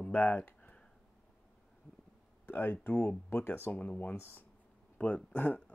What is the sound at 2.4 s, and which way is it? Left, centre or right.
Speech, left.